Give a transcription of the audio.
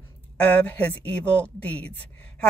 of his evil deeds.